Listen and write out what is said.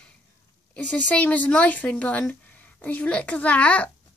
It's the same as an iPhone button. And if you look at that,